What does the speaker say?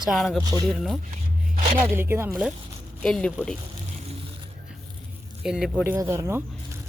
ചാണകപ്പൊടി ഇടണു. ഇനി അതിലേക്ക് നമ്മൾ എല്ലുപൊടി വിതറണു.